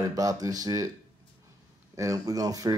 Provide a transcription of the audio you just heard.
About this shit, and we're gonna figure.